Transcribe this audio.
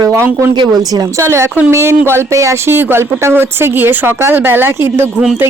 অঙ্কনকে বলছিলাম। চলো এখন মেন গল্পে আসি। গল্পটা হচ্ছে গিয়ে সকালবেলা কিন্তু ঘুম থেকে।